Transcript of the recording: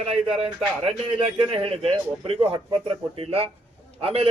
ಜನ ಇದ್ದಾರೆ ಅಂತ ಅರಣ್ಯ ಇಲಾಖೆನೇ ಹೇಳಿದೆ, ಒಬ್ಬರಿಗೂ ಹಕ್ಕುಪತ್ರ ಕೊಟ್ಟಿಲ್ಲ. ಆಮೇಲೆ.